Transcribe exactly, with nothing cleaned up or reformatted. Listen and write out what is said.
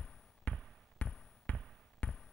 (no speech)